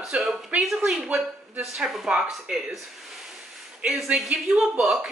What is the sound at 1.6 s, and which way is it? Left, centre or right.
A man's voice, centre.